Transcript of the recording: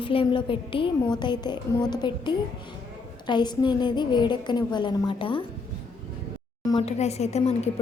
ఫ్లేమ్లో పెట్టి మూత పెట్టి రైస్ని అనేది వేడెక్కనివ్వాలన్నమాట. టమాటా రైస్ అయితే మనకి ఇప్పుడు.